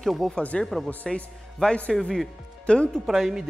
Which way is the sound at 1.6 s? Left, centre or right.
Left.